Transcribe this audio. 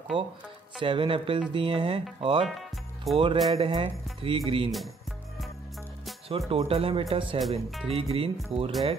आपको 7 एप्पल्स दिए हैं और 4 रेड हैं, 3 ग्रीन है। सो टोटल है बेटा 7, 3 ग्रीन 4 रेड।